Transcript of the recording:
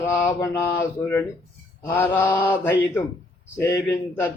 రావణాసురుని ఆరాధయితుం సేవింత.